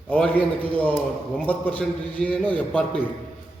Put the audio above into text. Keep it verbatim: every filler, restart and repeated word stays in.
ಅವಾಗ ಏನಿತ್ತು, ಒಂಬತ್ತು ಪರ್ಸೆಂಟೇಜ್ ಏನೋ F R P.